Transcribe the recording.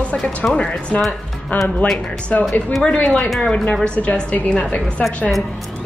Like a toner, it's not lightener. So if we were doing lightener, I would never suggest taking that thick of a section.